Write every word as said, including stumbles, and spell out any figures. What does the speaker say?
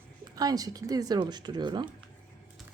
Aynı şekilde izler oluşturuyorum.